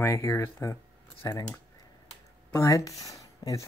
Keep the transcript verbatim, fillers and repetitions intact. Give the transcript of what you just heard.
Here's the settings. But it's